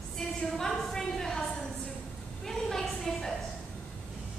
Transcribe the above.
Says you're the one friend of her husband's who really makes an effort.